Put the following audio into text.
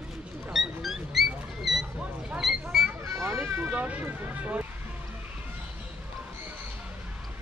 Oni su došli.